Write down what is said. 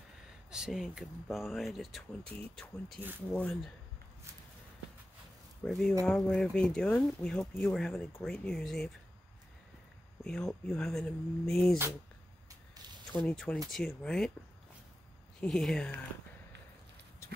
Saying goodbye to 2021. Wherever you are, whatever you're doing, we hope you are having a great New Year's Eve. We hope you have an amazing 2022, right? Yeah.